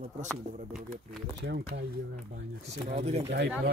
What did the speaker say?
L'anno prossimo dovrebbero riaprire. C'è un CAI di Verbania. Se no devi andare. Però.